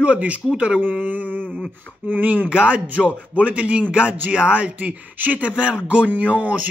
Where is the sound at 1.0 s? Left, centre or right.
Right.